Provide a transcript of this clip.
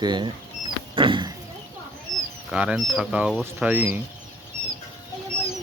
Current থাকা অবস্থায়।